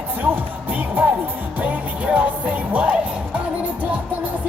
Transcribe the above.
To be ready, baby girl, say what? 오늘은 또 어떤 옷을